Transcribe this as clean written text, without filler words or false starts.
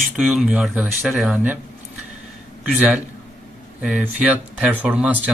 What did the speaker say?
Duyulmuyor arkadaşlar yani. Güzel. Fiyat performans.